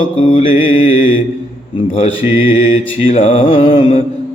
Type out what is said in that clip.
কূলে ভাসিয়েছিলাম।